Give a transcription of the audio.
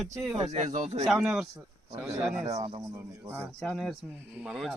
వచ్చి 7 years. 7 years. మనం.